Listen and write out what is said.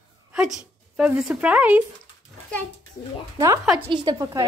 Chodź, mamy surprise. No, chodź, idź do pokoju.